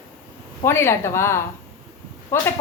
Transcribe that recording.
పోనీలంటావా? పోతే.